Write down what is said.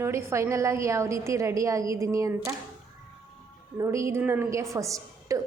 ನೋಡಿ, ಫೈನಲಾಗಿ ಯಾವ ರೀತಿ ರೆಡಿ ಆಗಿದ್ದೀನಿ ಅಂತ ನೋಡಿ. ಇದು ನನಗೆ ಫಸ್ಟ್.